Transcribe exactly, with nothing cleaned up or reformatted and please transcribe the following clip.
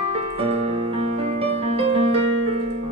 (no speech)